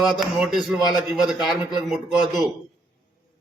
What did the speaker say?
తర్వాత నోటీసులు వాళ్ళకి ఇవ్వదు, కార్మికులకు ముట్టుకోవద్దు.